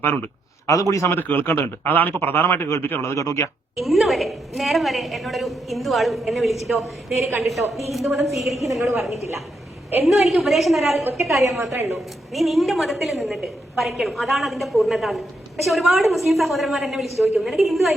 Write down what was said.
വർത്താനുണ്ട്. അതും കൂടി ഈ സമയത്ത് കേൾക്കേണ്ടതുണ്ട്. അതാണ് ഇപ്പൊ പ്രധാനമായിട്ട് കേൾപ്പിക്കാനുള്ളത്. കേട്ടോ. ഇന്ന് വരെ നേരം വരെ എന്നോടൊരു ഹിന്ദു ആളും എന്നെ വിളിച്ചിട്ടോ നേരെ കണ്ടിട്ടോ നീ ഹിന്ദു മതം സ്വീകരിക്കുന്ന എന്നോട് പറഞ്ഞിട്ടില്ല. എന്നും എനിക്ക് ഉപദേശം തരാറ് ഒറ്റ കാര്യം മാത്രമേ ഉള്ളൂ, നീ നിന്റെ മതത്തിൽ നിന്നിട്ട് വരയ്ക്കണം, അതാണ് അതിന്റെ പൂർണ്ണത എന്ന്. പക്ഷെ ഒരുപാട് മുസ്ലിം സഹോദരന്മാർ എന്നെ വിളിച്ചു ചോദിക്കും, നിനക്ക് ഹിന്ദു.